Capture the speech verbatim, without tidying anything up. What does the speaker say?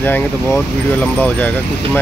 जाएंगे तो बहुत वीडियो लंबा हो जाएगा, क्योंकि मैं।